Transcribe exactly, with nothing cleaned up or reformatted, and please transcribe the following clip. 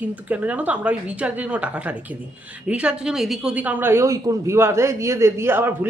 কিন্তু কেন জানো তো, আমরা ওই রিচার্জের জন্য টাকাটা রেখে দিই। রিচার্জের জন্য এদিক ওদিক আমরা ওই কোন ভিউয়ার দিয়ে দে দিয়ে আবার ভুলে।